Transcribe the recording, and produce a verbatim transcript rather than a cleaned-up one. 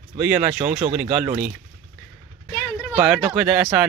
वही है ना, शौक शौक नहीं गल होनी। पर तो कोई ऐसा।